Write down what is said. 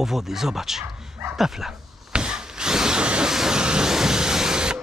Wody, zobacz. Tafla.